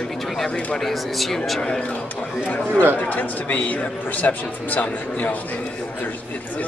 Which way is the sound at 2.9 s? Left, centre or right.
Left.